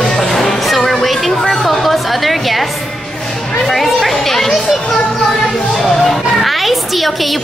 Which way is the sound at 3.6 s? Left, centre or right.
Centre.